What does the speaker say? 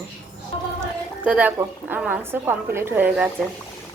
তো দেখো আমার মাংস কমপ্লিট হয়ে গেছে।